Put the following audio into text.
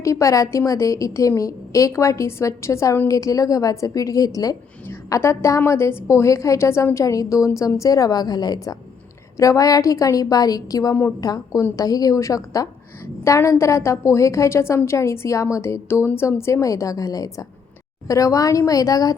परातीमध्ये इथे मी एक वाटी स्वच्छ चाळून घेतलेलं गव्हाचं पीठ घेतलं आहे. आता त्यामध्येच पोहे खायच्या चमच्याने 2 चमचे रवा घालायचा. रवा या ठिकाणी बारीक किंवा मोठा कोणताही घेऊ शकता. त्यानंतर आता पोहे खायच्या चमच्यानीच यामध्ये 2 चमचे मैदा घालायचा. रवा आणि मैदा.